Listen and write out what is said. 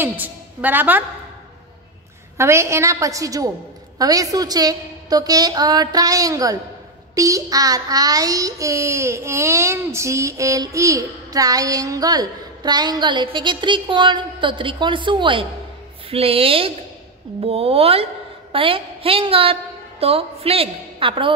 Bench, બરાબર? હવે એના પછી જુઓ, હવે શું છે? તો કે triangle, triangle, triangle. Triangle એટલે કે ત્રિકોણ. તો ત્રિકોણ શું હોય? ફ્લેગ, બોલ અને હેંગર. તો ફ્લેગ આપણો.